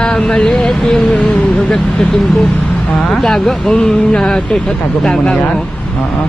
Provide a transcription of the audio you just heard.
Maliit yung gagastusin ko. Ha? Itago ko muna ito sa Tago mo muna yan? Oo.